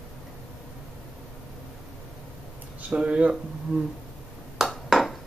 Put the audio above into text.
So yeah.